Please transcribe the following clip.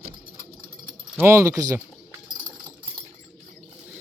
Ne oldu kızım?